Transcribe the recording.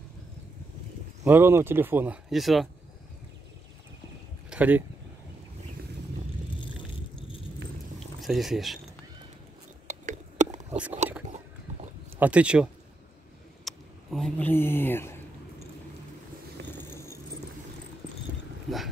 Ворона у телефона. Иди сюда. Подходи. Садись, ешь. Лоскутик. А ты чё? Ой, блин. Да.